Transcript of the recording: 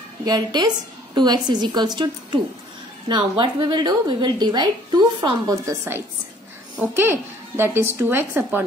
Here it is 2x is equals to 2. Now what we will do? We will divide 2 from both the sides. Okay, that is 2x upon